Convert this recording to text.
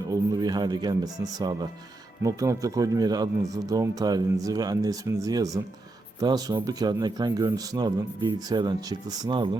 Olumlu bir hale gelmesini sağlar. Nokta nokta koyduğum yere adınızı, doğum tarihinizi ve anne isminizi yazın. Daha sonra bu kağıdın ekran görüntüsünü alın, bilgisayardan çıktısını alın.